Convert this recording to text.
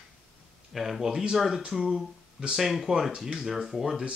And well, these are the same quantities, therefore this